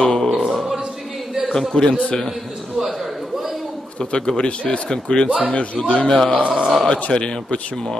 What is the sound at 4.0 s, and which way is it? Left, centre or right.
Speech, left.